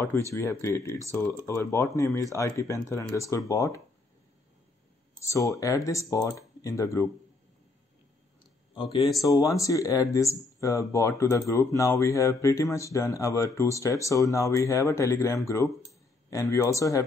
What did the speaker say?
Which we have created. So our bot name is ITPanther underscore bot. So add this bot in the group. Okay, so once you add this bot to the group, now we have pretty much done our two steps. So now we have a Telegram group and we also have